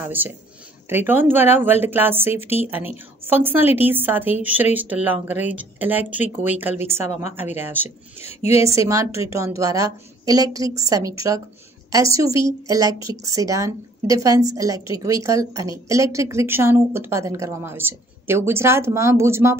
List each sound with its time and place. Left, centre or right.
0.0 s a woman's voice: centre
8.2 s a woman's voice: left
8.7 s a woman's voice: centre